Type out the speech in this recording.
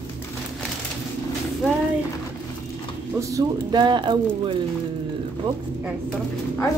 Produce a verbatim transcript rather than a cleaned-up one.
ف بصوا ده أول box، يعني الصراحة عايزه.